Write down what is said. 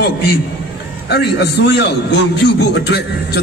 ပြီး အဲ့ဒီအစိုးရကို ဂုဏ်ပြုဖို့အတွက် ကျွန်